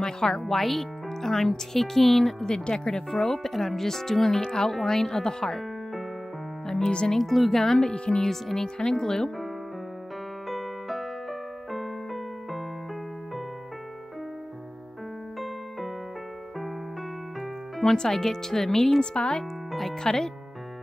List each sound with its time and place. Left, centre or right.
0.0 s speech: centre
2.4 s speech: centre
3.1 s speech: centre
7.1 s speech: centre
7.6 s speech: centre
7.9 s speech: left
8.2 s speech: centre
10.5 s music: centre
11.7 s keyboard: centre
17.9 s speech: centre
19.1 s speech: left
20.0 s speech: centre